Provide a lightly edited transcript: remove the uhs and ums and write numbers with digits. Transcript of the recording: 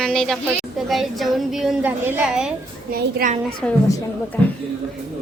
नाही दाखवत. तर काही जेवण बिवून झालेलं आहे. नाही, इकडे अण्णा सगळं बसल्या बघा.